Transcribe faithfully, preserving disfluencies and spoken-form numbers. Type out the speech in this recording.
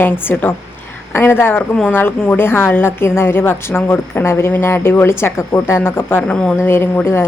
Thanks കേട്ടോ. അങ്ങനെ അവർക്ക് മൂന്നാൾക്കും കൂടി ഹാളിലൊക്കെ ഇരുന്ന് അവർ ഭക്ഷണം കൊടുക്കണം. അവർ പിന്നെ അടിപൊളി ചക്കക്കൂട്ടാന്നൊക്കെ പറഞ്ഞ് മൂന്ന് പേരും കൂടി.